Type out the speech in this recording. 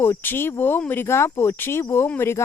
போற்றி, ஓம் முருகா போற்றி, ஓம் முருகா.